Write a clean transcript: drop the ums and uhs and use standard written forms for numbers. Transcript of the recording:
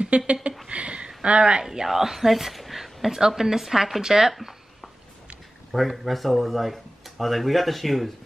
All right, y'all. Let's open this package up. Right, Russell was like, I was like, we got the shoes.